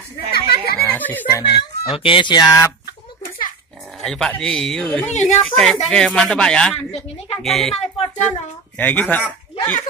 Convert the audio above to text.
Asistene. Oke, siap. Ya, ayo Pak Di. Oke, mantap Pak ya. Ini kan Oke. malah padha no. Ya iki Pak.